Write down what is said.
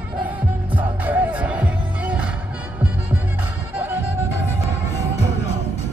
Talk dirty to me.